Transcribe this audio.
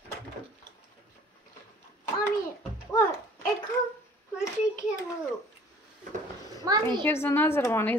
Mommy, look, it comes can move. Mommy. And here's another one.